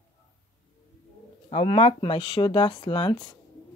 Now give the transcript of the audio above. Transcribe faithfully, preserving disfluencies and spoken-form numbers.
I'll mark my shoulder slant.